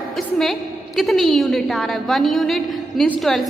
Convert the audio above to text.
इसमें कितनी यूनिट आ रहा है, 1 unit means 12।